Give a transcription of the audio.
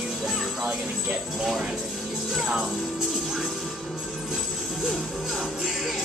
Use that, you're probably gonna get more out of it in years to come.